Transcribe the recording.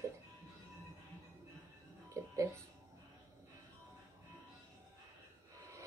Get this.